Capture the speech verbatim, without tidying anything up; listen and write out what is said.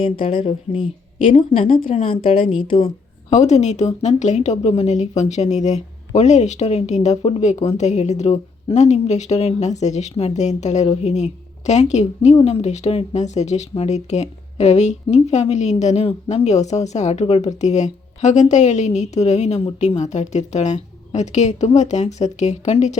ಅಂತಾಳೆ ರೋಹಿಣಿ. ಏನು ನನ್ನ ಹತ್ರನ ಅಂತಾಳೆ ನೀತು. ಹೌದು ನೀತು, ನನ್ನ ಕ್ಲೈಂಟ್ ಒಬ್ಬರು ಮನೇಲಿ ಫಂಕ್ಷನ್ ಇದೆ, ಒಳ್ಳೆ ರೆಸ್ಟೋರೆಂಟಿಂದ ಫುಡ್ ಬೇಕು ಅಂತ ಹೇಳಿದರು. ನಾನು ನಿಮ್ಮ ರೆಸ್ಟೋರೆಂಟ್ನ ಸಜೆಸ್ಟ್ ಮಾಡಿದೆ ಅಂತಾಳೆ ರೋಹಿಣಿ. Thank you, ನೀವು ನಮ್ಮ ರೆಸ್ಟೋರೆಂಟ್ನ ಸಜೆಸ್ಟ್ ಮಾಡಿದ್ದಕ್ಕೆ. ರವಿ, ನಿಮ್ಮ ಫ್ಯಾಮಿಲಿಯಿಂದನೂ ನಮಗೆ ಹೊಸ ಹೊಸ ಆರ್ಡ್ರುಗಳು ಬರ್ತಿವೆ ಹಾಗಂತ ಹೇಳಿ ನೀತು ರವಿನ ಮುಟ್ಟಿ ಮಾತಾಡ್ತಿರ್ತಾಳೆ. ಅದಕ್ಕೆ ತುಂಬ thanks, ಅದಕ್ಕೆ ಖಂಡಿತ.